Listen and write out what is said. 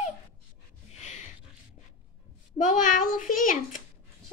Boa aula, filha.